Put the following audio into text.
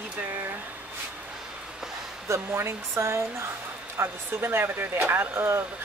Either the Morning Sun or the Soothing Lavender. They're out of